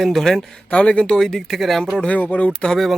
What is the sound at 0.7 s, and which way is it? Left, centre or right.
Speech, centre.